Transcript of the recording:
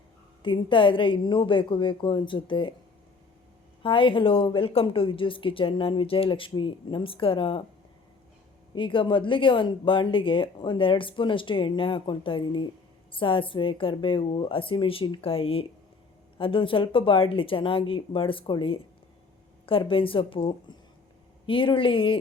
ತಿಂತಾಯಿದ್ರೆ ಇನ್ನೂ ಬೇಕು ಬೇಕು ಅನಿಸುತ್ತೆ. Hi, hello, welcome to Viju's Kitchen. ನಾನು ವಿಜಯಲಕ್ಷ್ಮಿ, ನಮಸ್ಕಾರ. ಈಗ ಮೊದಲಿಗೆ ಒಂದು ಬಾಣಲಿಗೆ ಒಂದೆರಡು ಸ್ಪೂನಷ್ಟು ಎಣ್ಣೆ ಹಾಕ್ಕೊಳ್ತಾ ಇದ್ದೀನಿ. ಸಾಸಿವೆ, ಕರಿಬೇವು, ಹಸಿಮೆಣ್ಸಿನ್ಕಾಯಿ ಅದೊಂದು ಸ್ವಲ್ಪ ಬಾಡಲಿ, ಚೆನ್ನಾಗಿ ಬಾಡಿಸ್ಕೊಳ್ಳಿ. ಕರ್ಬೇವಿನ ಸೊಪ್ಪು, ಈರುಳ್ಳಿ.